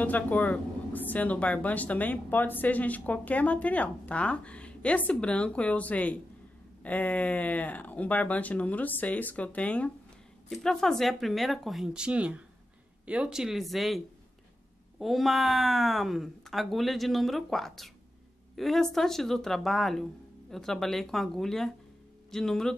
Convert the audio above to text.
Outra cor sendo barbante também, pode ser, gente, qualquer material, tá? Esse branco eu usei um barbante número 6 que eu tenho. E pra fazer a primeira correntinha, eu utilizei uma agulha de número 4. E o restante do trabalho, eu trabalhei com agulha de número